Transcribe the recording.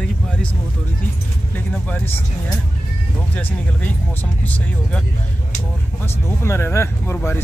बारिश बहुत हो रही थी, लेकिन अब बारिश नहीं है, धूप जैसी निकल गई, मौसम कुछ सही हो गया और बस धूप ना रहता और बारिश।